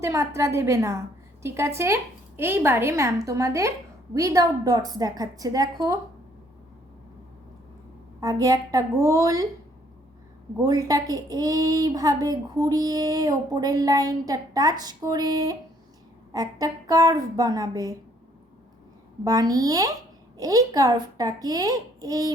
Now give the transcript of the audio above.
মাত্রা দেবে না, ঠিক আছে? এইবারে ম্যাম তোমাদের উইদাউট ডটস দেখাচ্ছে, দেখো। আগে একটা গোল, গোলটাকে এইভাবে ঘুরিয়ে ওপরের লাইনটা টাচ করে একটা কার্ভ বানাবে, বানিয়ে এই কার্ভটাকে এই